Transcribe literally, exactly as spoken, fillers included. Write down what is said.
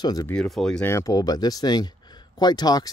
This one's a beautiful example, but this thing, quite toxic.